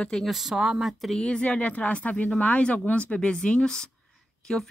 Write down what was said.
Eu tenho só a matriz e ali atrás tá vindo mais alguns bebezinhos que eu